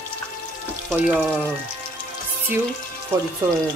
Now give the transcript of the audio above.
For your stew, for the